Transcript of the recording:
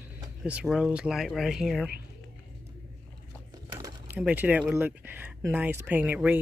This rose light right here. I bet you that would look nice painted red.